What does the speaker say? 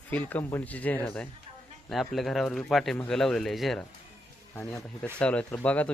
Feel कंपनीची जाहिरात आहे आणि आपल्या घरावर बी पाठीमागं लावलेलं आहे जाहिरात. आणि आता इथं चालू आहे, तर बघा तुम्ही.